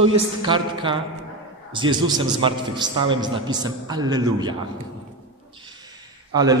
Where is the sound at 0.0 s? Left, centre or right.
Centre.